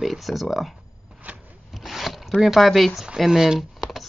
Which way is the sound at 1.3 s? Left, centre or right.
Right.